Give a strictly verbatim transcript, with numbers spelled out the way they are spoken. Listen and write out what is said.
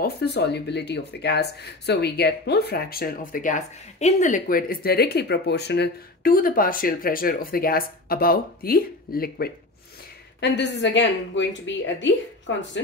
Of the solubility of the gas. So we get mole fraction of the gas in the liquid is directly proportional to the partial pressure of the gas above the liquid. And this is again going to be at the constant.